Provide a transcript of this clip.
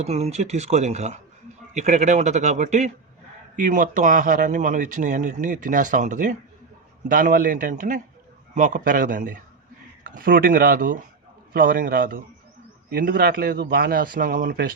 నుంచి తీసుకోదు, ఇంకా ఇక్కడెక్కడే ఉంటుంది కాబట్టి ఈ మొత్తం ఆహారాన్ని మనం ఇచ్చిన అన్నింటినీ తినేస్తూ ఉంటుంది. దానివల్ల ఏంటంటే మొక్క పెరగదండి, ఫ్రూటింగ్ రాదు, ఫ్లవరింగ్ రాదు. ఎందుకు రావట్లేదు? బాగానే వేస్తున్నాం మనం.